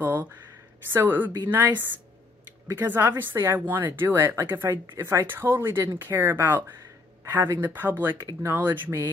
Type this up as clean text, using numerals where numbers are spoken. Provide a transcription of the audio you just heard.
So it would be nice, because obviously I want to do it. Like if I totally didn't care about having the public acknowledge me.